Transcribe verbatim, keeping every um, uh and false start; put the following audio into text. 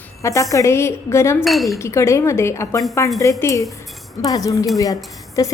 आता कढई गरम झाली की कढईमध्ये आपण पांढरे तीळ भाजून घेऊयात. तसे.